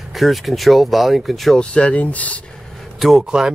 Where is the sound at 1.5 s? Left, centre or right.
Centre.